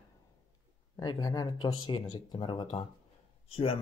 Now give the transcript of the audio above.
Eiköhän nää nyt ole siinä, sitten me ruvetaan syömään.